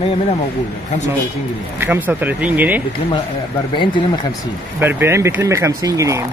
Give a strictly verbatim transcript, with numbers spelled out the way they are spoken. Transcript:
منها موجودة خمسة وتلاتين جنيه. خمسة وتلاتين جنيه. بتلم ب أربعين تلم خمسين. ب أربعين بتلم خمسين جنيه.